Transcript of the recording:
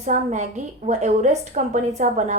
Maggi व Everest कंपनीचा बनावट.